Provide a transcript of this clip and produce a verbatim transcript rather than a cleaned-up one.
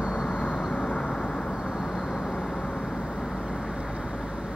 (no speech)